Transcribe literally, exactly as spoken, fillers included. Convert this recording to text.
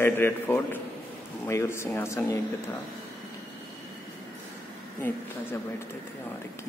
Red fort, मयूर सिंहासन यहीं पे था, यहीं पे राजा बैठते थे हमारे।